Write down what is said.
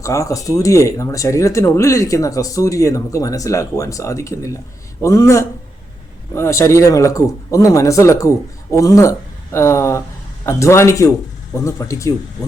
ആ കസ്തൂരിയെ, നമ്മുടെ ശരീരത്തിനുള്ളിലിരിക്കുന്ന കസ്തൂരിയെ നമുക്ക് മനസ്സിലാക്കുവാൻ സാധിക്കുന്നില്ല. ഒന്ന് ശരീരം ഇളക്കൂ, ഒന്ന് മനസ്സിളക്കൂ, ഒന്ന് അധ്വാനിക്കൂ, ഒന്ന് പഠിക്കൂ.